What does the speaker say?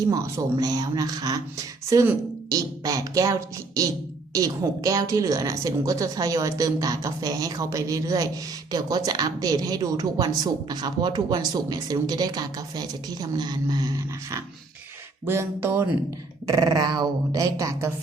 เหมาะสมแล้วนะคะ ซึ่งอีก 8 แก้วอีก 6 แก้วที่เหลือนะเสร็จลุงก็จะทยอยเติมกากกาแฟให้เขาไปเรื่อยๆ เดี๋ยวก็จะอัปเดตให้ดูทุกวันศุกร์นะคะ เพราะว่าทุกวันศุกร์เนี่ยเสร็จลุงจะได้กากกาแฟจากที่ทำงานมานะคะ เบื้องต้นเราได้กากกาแฟ